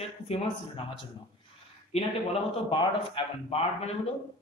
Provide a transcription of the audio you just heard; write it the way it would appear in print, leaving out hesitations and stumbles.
খুব ফেমাস ছিলেন আমার জন্য। এনাকে বলা হতো bird of Avon. Bird মানে হলো